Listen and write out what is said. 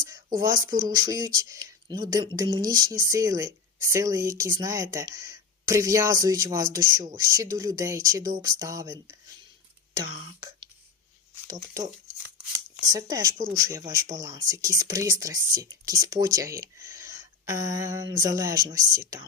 У вас порушують, ну, демонічні сили, сили, які, знаєте, прив'язують вас до чогось, чи до людей, чи до обставин. Так. Тобто це теж порушує ваш баланс, якісь пристрасті, якісь потяги, залежності там.